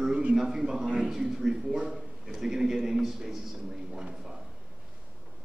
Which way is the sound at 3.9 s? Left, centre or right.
Centre.